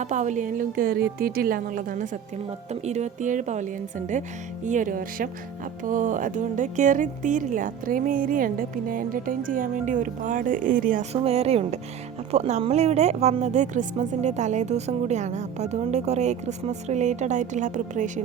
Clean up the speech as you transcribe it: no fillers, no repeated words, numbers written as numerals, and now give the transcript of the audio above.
പവലിയനിലും കയറി എത്തിയിട്ടില്ല എന്നുള്ളതാണ് സത്യം. മൊത്തം 27 പവലിയൻസ് ഉണ്ട് ഈ ഒരു വർഷം. അപ്പോൾ അതുകൊണ്ട് കയറി തീരില്ല, അത്രയും ഏരിയ ഉണ്ട്. പിന്നെ എന്റർടൈൻ ചെയ്യാൻ വേണ്ടി ഒരുപാട് ഏരിയാസും വേറെയുണ്ട്. അപ്പോൾ നമ്മളിവിടെ വന്നത് ക്രിസ്മസിന്റെ തലേദിവസം കൂടിയാണ്. അപ്പോൾ അതുകൊണ്ട് കുറേ ക്രിസ്മസ് റിലേറ്റഡ് ആയിട്ടുള്ള പ്രിപ്പറേഷൻ.